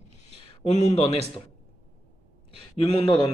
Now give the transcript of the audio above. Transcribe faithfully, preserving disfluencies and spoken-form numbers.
Un mundo honesto. Y un mundo donde